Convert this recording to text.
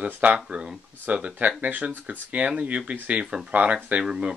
The stockroom so the technicians could scan the UPC from products they removed.